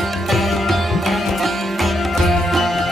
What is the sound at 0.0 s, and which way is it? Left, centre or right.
Sitar, centre.